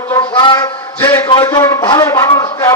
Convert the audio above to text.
দশায় যে কয়জন ভালো মানুষকে।